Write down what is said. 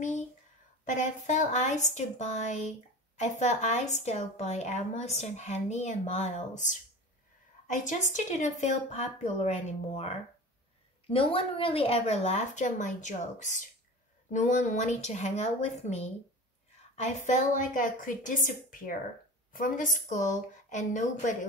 Me, but I felt iced out by Amos and Henny and Miles. I just didn't feel popular anymore. No one really ever laughed at my jokes. No one wanted to hang out with me. I felt like I could disappear from the school and nobody